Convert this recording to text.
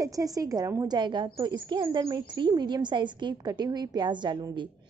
अच्छे से गर्म हो जाएगा तो इसके अंदर मैं 3 मीडियम साइज़ के कटे हुए प्याज डालूंगी।